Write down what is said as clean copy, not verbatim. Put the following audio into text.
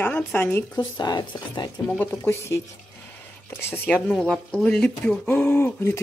Тянутся, они кусаются, кстати, могут укусить. Так, сейчас я одну лепю. Они